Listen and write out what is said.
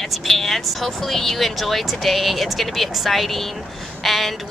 Fancy pants. Hopefully you enjoy today. It's gonna be exciting, and